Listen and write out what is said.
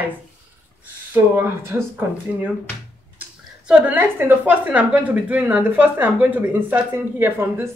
So I'll just continue. So the next thing, the first thing I'm going to be doing now, the first thing I'm going to be inserting here from this